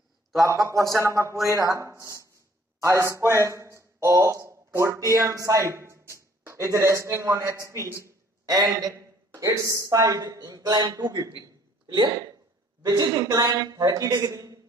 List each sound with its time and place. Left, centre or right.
0.9 s speech: right